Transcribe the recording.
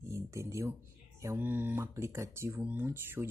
Entendeu? É um aplicativo muito show.